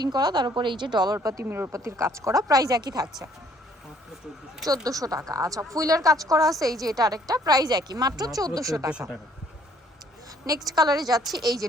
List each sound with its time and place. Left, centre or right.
0.0 s a woman's voice: right
1.5 s a woman's voice: right
4.6 s a woman's voice: right
10.8 s a woman's voice: right